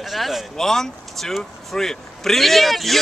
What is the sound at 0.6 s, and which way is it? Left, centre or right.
Speech, centre.